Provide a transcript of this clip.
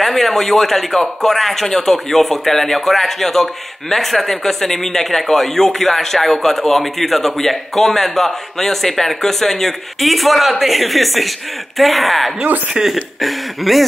Remélem, hogy jól telik a karácsonyotok, jól fog telni a karácsonyotok. Meg szeretném köszönni mindenkinek a jó kívánságokat, amit írtatok ugye kommentba. Nagyon szépen köszönjük. Itt van a Davis is! Tehát, nyuszi! Nézd!